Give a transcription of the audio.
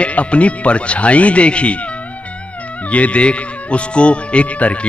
अपनी परछाई देखी। ये देख उसको एक तरकीब।